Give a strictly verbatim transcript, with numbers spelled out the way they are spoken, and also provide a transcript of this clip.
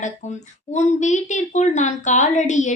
நடக்கும். உன் வீட்டிற்குள் நான் காலடி.